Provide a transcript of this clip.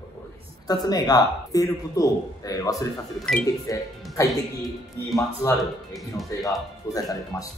ところです。2つ目が、着ていることを忘れさせる快適性。快適にまつわる機能性が搭載されてまし